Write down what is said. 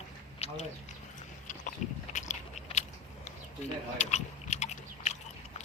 เอาเลย